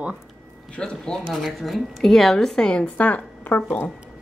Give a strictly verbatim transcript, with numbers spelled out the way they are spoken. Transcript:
You sure it's a plum, not a nectarine? Yeah, I'm just saying it's not purple.